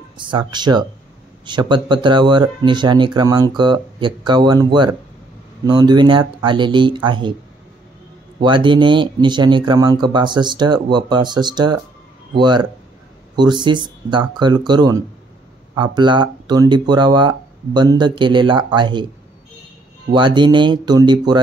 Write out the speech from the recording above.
साक्ष शपथपत्रावर निशाणी क्रमांक 51 वर नोंदविण्यात आलेली आहे. वादीने निशाणी क्रमांक 62 व 65 वर पुरसीस दाखल करून आपला तोंडी पुरावा बंद केलेला आहे. वादीने तोंडी पुरावे.